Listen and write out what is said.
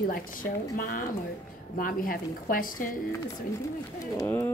You like to share with Mom, or Mom, you have any questions or anything like that?